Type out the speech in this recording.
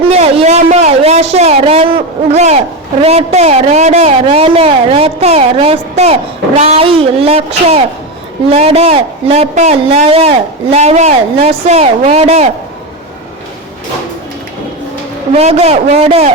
यम, यश, रंग, रट, rod, run, रथ, रस्त, राई, लक्ष, लढ, लप, लय, लव, लस, वड, वग, वड.